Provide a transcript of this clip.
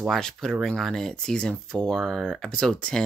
Watch Put a Ring on It, season 4, episode 10.